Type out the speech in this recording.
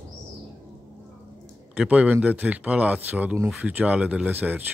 Che poi vendette il palazzo ad un ufficiale dell'esercito.